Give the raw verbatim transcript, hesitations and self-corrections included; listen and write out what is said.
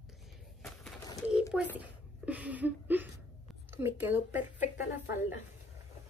Y pues sí. Me quedó perfecta la falda.